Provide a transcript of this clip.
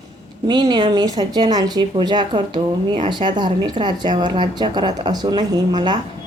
मी नेहमी सज्जनांची पूजा करतो. मी अशा धार्मिक राज्यावर राज्य करत असूनही मला.